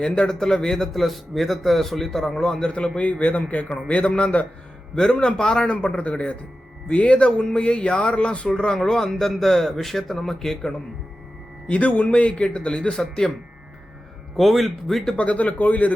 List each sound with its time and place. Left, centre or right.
0.0 s a man's voice: centre
0.9 s speech: centre
2.6 s a man's voice: left
4.9 s a man's voice: centre
5.6 s a man's voice: left
8.4 s speech: centre
11.7 s a man's voice: left
14.3 s speech: centre
15.1 s speech: left